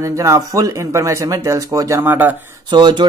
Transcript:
సంబంధించిన full information మీరు తెలుసుకోవచ్చు అనమాట. సో.